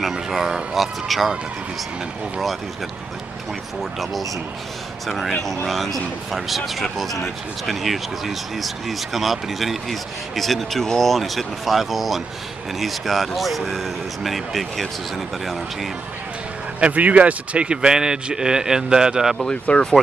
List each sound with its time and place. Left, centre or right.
0.1 s speech: centre
5.0 s speech: centre
16.8 s speech: right; by 19.3 s centre
19.7 s speech: left